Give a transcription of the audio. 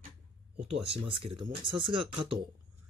音はしますけれども、さすが加藤。